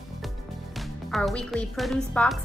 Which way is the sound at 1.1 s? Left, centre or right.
Centre.